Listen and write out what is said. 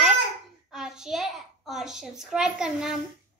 और शेयर और सब्सक्राइब करना।